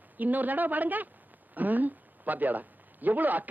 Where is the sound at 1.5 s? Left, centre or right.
Right.